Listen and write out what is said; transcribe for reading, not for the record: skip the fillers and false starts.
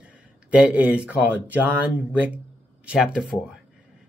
That is called John Wick Chapter 4.